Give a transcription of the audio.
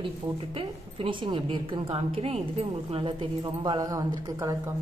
இப்படி போட்டுட்டு ஃபினிஷிங் எப்படி இருக்குன்னு காமிக்கிறேன். இதுவே உங்களுக்கு நல்லா தெரியும், ரொம்ப அழகாக வந்திருக்கு கலர்.